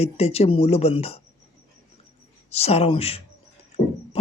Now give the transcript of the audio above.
साहित्याचे मूलबंध. सारांश.